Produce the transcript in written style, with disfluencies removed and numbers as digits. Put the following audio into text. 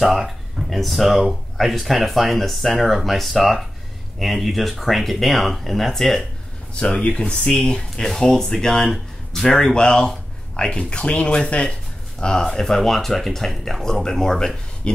Stock. And so I just kind of find the center of my stock and you just crank it down and that's it. So you can see it holds the gun very well. I can clean with it. If I want to, I can tighten it down a little bit more, but